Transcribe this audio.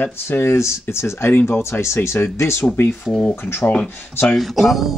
It says 18 volts AC. So this will be for controlling. So